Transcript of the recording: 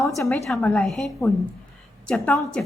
จะไม่ทำอะไรให้คุณ จะต้องเจ็บ